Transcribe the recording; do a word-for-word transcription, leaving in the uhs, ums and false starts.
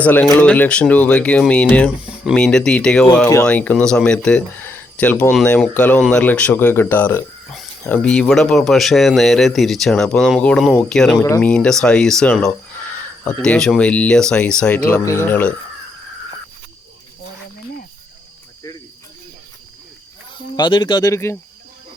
സ്ഥലങ്ങളിൽ ഒരു ലക്ഷം രൂപയ്ക്ക് മീൻ മീനിന്റെ തീറ്റയൊക്കെ വാ- വാങ്ങിക്കുന്ന സമയത്ത് ചിലപ്പോൾ ഒന്നേ മുക്കാലോ ഒന്നര ലക്ഷമൊക്കെ കിട്ടാറ്. അപ്പോൾ ഇവിടെ പ- പക്ഷേ നേരെ തിരിച്ചാണ്. അപ്പോൾ നമുക്കിവിടെ നോക്കി അറിയാൻ പറ്റും, മീനിന്റെ സൈസ് കണ്ടോ, അത്യാവശ്യം വലിയ സൈസായിട്ടുള്ള മീനുകൾ. അതെടുക്ക്, അതെടുക്ക്.